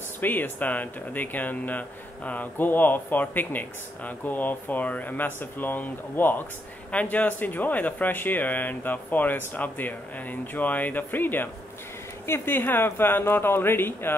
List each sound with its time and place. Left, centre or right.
0.2 s speech: left